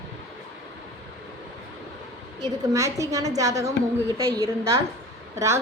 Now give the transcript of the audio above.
இதுக்கு மேட்சிங்கான ஜாதகம் உங்ககிட்ட இருந்தால் ராகு.